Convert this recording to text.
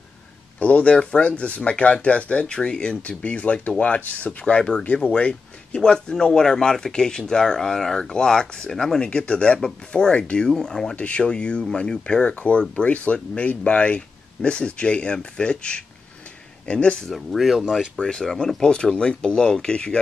Hello there, friends. This is my contest entry into Bees Like to Watch subscriber giveaway. He wants to know what our modifications are on our Glocks, and I'm going to get to that. But before I do, I want to show you my new paracord bracelet made by Mrs. J.M. Fitch. And this is a real nice bracelet. I'm going to post her link below in case you guys